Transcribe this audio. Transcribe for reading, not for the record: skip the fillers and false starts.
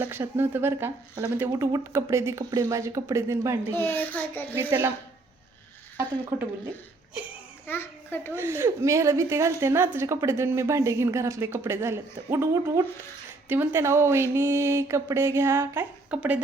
लक्षात नव्हतं बरं का. मला म्हणते, उठ उठ, कपडे दे, कपडे, माझे कपडे देऊन भांडे घे. मी त्याला, आता मी खोटं बोलली? हा, खोटं बोलली. मी ह्याला भीती घालते ना, तुझे कपडे देऊन मी भांडे घेईन, घरातले कपडे झाले तर. उठ उठ उठ. ती म्हणते ना, ओ वहिनी, कपडे घ्या, काय कपडे.